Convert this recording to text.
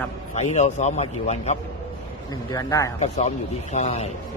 ไฟต์เราซ้อมมากี่วันครับ 1 เดือนได้ครับ ก็ซ้อมอยู่ที่ค่าย